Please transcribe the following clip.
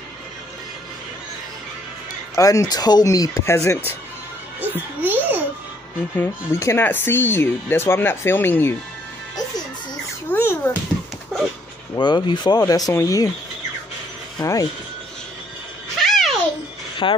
Untold me, peasant. It's real. Mm-hmm. We cannot see you. That's why I'm not filming you. This is real. Well, if you fall, that's on you. Hi. Hi. Hi.